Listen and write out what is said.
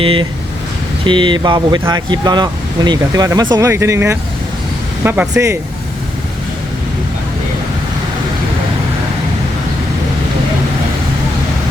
ที่บาวบุไปถ่ายคลิปแล้วเนาะวันนี้ก็ถือว่าแต่มาส่งเราอีกทีหนึงนะฮะ มาปากเซ่